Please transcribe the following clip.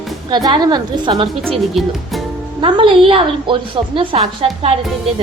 പ്രധാനമന്ത്രി സമർപ്പിച്ചിരിക്കുന്നു. നമ്മളെല്ലാവരും ഒരു സ്വപ്ന സാക്ഷാത്കാരത്തിന്റെ.